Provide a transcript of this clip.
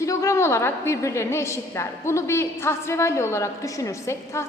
Kilogram olarak birbirlerine eşitler. Bunu bir tahterevalli olarak düşünürsek.